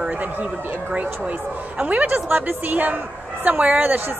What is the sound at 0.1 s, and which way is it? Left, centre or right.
A woman's voice, right.